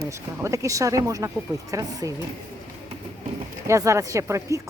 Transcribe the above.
Знижка. Отакі шари можна купити, красиві. Я зараз ще пропікаю.